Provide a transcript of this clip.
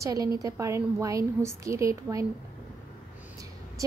চাইলে নিতে পারেন, wine, whisky, red wine.